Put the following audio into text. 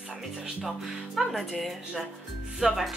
Sami zresztą mam nadzieję, że zobaczycie.